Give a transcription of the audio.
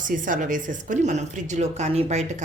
సీసాలో వేసేసుకొని మనం ఫ్రిడ్జ్లో కానీ బయట.